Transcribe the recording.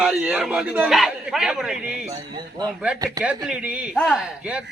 ஈரமாக்குதா? உன் பேச்ச கேட்கலடி.